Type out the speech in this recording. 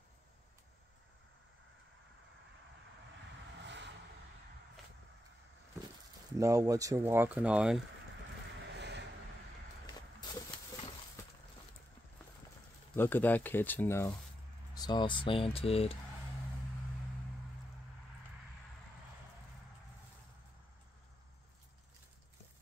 Know what you're walking on. Look at that kitchen now. It's all slanted.